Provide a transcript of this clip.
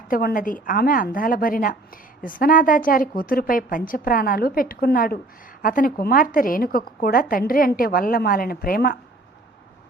ఉన్నది. ఆమె అందాల భరిణ. విశ్వనాథాచారి కూతురుపై పంచప్రాణాలు పెట్టుకున్నాడు. అతని కుమార్తె రేణుకకు కూడా తండ్రి అంటే వల్లమాలని ప్రేమ.